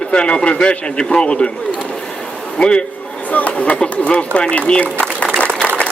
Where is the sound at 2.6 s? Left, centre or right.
Left.